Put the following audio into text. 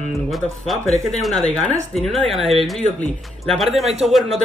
What the fuck, pero es que tenía una de ganas de ver el videoclip. La parte de My Tower no te